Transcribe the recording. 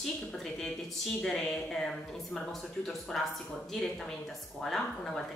Che potrete decidere insieme al vostro tutor scolastico direttamente a scuola una volta.